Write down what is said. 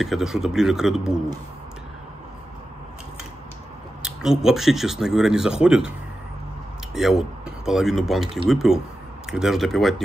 Это что-то ближе к Red Bull. Ну, вообще, честно говоря, не заходит. Я вот половину банки выпил и даже допивать не